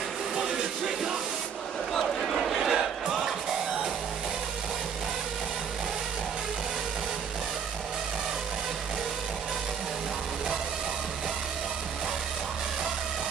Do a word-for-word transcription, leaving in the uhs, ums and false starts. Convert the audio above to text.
Pulling the trigger.